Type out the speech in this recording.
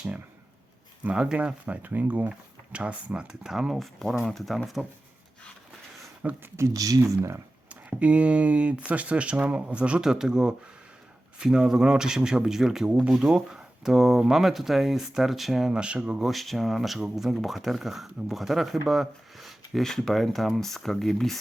Nagle w Nightwingu czas na Tytanów, pora na Tytanów, to no, takie dziwne. I coś, co jeszcze mam zarzuty od tego finałowego, no oczywiście musiało być wielkie łubudu, to mamy tutaj starcie naszego gościa, naszego głównego bohatera chyba, jeśli pamiętam, z KGB.